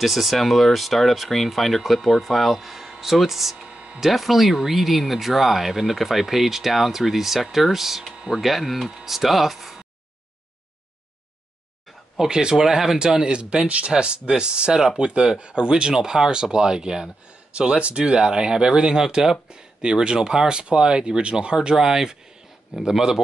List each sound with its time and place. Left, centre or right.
0.0 s speech: centre
3.5 s a sound: centre
4.0 s speech: centre
12.2 s speech: centre
12.6 s speech: centre
13.0 s speech: right